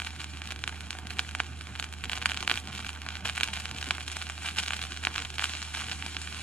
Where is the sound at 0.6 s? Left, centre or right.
Left.